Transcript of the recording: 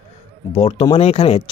বর্তমানে এখানে